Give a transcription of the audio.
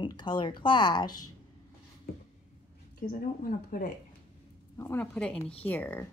Color clash, because I don't want to put it in here.